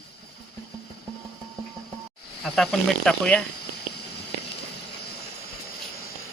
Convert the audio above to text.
आता आपण मीठ टाकूया.